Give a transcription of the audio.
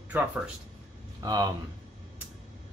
Truck first.